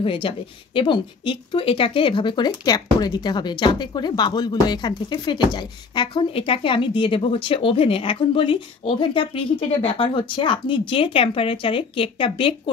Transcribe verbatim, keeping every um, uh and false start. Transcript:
হয়ে যাবে এবং একটু এটাকে এভাবে করে ট্যাপ করে দিতে হবে যাতে করে বাবলগুলো এখান থেকে ফেটে যায়। এখন এটাকে আমি দিয়ে দেবো হচ্ছে ওভেনে। এখন বলি ওভেনটা প্রিহিটেডের ব্যাপার হচ্ছে আপনি যে টেম্পারেচারে কেকটা বেক।